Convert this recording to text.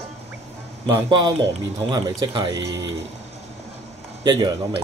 南瓜黃麵桶係咪即係一樣咯？味？